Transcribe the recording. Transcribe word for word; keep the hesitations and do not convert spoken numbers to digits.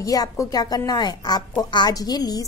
ये आपको क्या करना है, आपको आज ये लीव्स।